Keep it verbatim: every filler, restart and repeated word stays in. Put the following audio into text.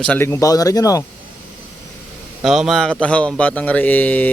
Isang linggong baon na rin yun, oh. Oo, mga katahaw, ang batang rin eh.